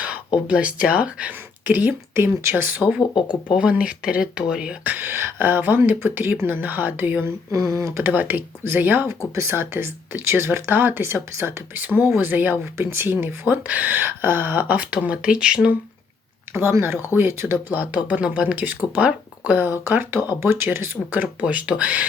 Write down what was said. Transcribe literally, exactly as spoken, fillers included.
Областях, крім тимчасово окупованих територій. Вам не потрібно, нагадую, подавати заявку, писати чи звертатися, писати письмову заяву в пенсійний фонд, автоматично вам нарахує цю доплату або на банківську карту, або через Укрпошту.